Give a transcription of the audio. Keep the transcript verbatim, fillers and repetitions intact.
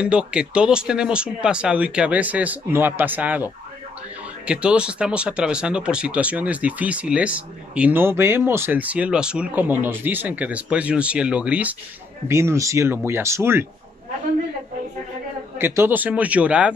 Que todos tenemos un pasado y que a veces no ha pasado. Que todos estamos atravesando por situaciones difíciles y no vemos el cielo azul como nos dicen que después de un cielo gris viene un cielo muy azul. Que todos hemos llorado.